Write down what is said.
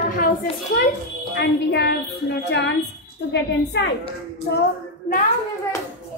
The house is full and we have no chance to get inside. So now we will.